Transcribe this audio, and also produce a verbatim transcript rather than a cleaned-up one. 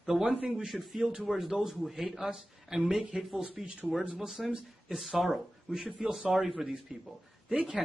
The one thing we should feel towards those who hate us and make hateful speech towards Muslims is sorrow. We should feel sorry for these people. They can't.